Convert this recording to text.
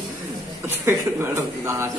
Madam.